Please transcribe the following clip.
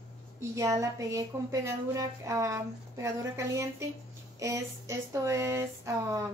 Y ya la pegué con pegadura caliente. Esto es.